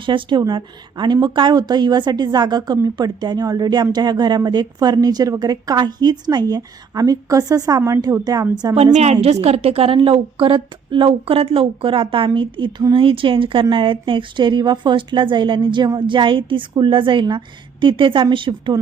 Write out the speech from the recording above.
अशाच ठेवणार. आणि मग काय होतं, इवासाठी जागा कमी पडते आणि ऑलरेडी आमच्या ह्या घरामध्ये फर्निचर वगैरे काहीच नाही आहे. आम्ही कसं सामान ठेवते आमचं पण मी ॲडजस्ट करते, कारण लवकरात लवकरात लवकर आता आम्ही इथूनही चेंज करणार आहेत. नेक्स्ट इयर इवा फर्स्टला जाईल आणि जेव्हा ज्याही ती स्कूलला जाईल ना, तिथेच आम्ही शिफ्ट होणार.